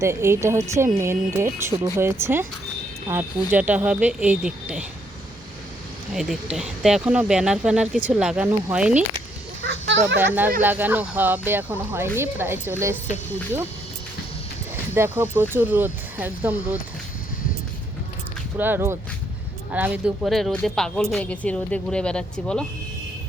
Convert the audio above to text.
তো এইটা হচ্ছে মেন গেট শুরু হয়েছে, আর পূজাটা হবে এই দিকটায়, এই দিকটায়। তো এখনও ব্যানার ফ্যানার কিছু লাগানো হয়নি, তো ব্যানার লাগানো হবে, এখনও হয়নি, প্রায় চলে এসছে পুজো। দেখো প্রচুর রোদ, একদম রোদ, পুরা রোদ। আর আমি দুপুরে রোদে পাগল হয়ে গেছি, রোদে ঘুরে বেড়াচ্ছি বলো।